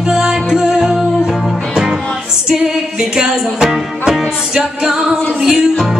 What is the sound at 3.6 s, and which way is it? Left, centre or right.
Music, centre.